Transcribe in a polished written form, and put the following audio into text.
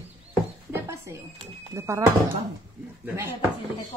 De paseo. De parranda.